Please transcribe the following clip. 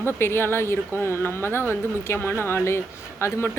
ரொம்ப பெரிய ஆளாக இருக்கோம், நம்ம தான் வந்து முக்கியமான ஆள், அது மட்டும்.